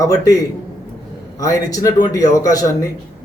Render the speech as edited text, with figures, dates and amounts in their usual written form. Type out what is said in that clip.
కాబట్టి ఆయన ఇచ్చినటువంటి అవకాశాన్ని.